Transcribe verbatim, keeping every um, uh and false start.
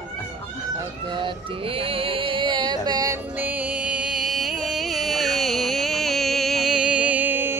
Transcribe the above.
Gedhe beni.